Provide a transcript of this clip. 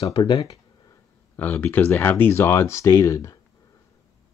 Upper Deck, because they have these odds stated.